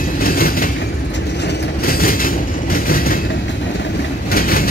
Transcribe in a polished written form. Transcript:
(no speech)